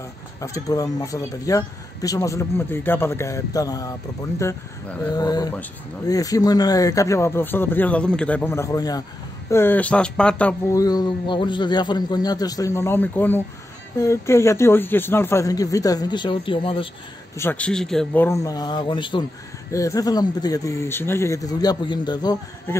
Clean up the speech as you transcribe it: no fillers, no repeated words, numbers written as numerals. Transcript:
Αυτή που είδαμε με αυτά τα παιδιά. Πίσω μας βλέπουμε την ΚΑΠΑ 17 να προπονείται. Ναι, η ευχή μου είναι κάποια από αυτά τα παιδιά να τα δούμε και τα επόμενα χρόνια στα Σπάρτα που αγωνίζονται διάφοροι Μυκονιάτες, στην ΟΝΑΟ Μυκόνου και γιατί όχι και στην Α Εθνική, Β Εθνική, σε ό,τι ομάδες τους αξίζει και μπορούν να αγωνιστούν. Θα ήθελα να μου πείτε για τη συνέχεια, για τη δουλειά που γίνεται εδώ.